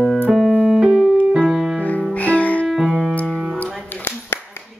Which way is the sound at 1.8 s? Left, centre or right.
Left.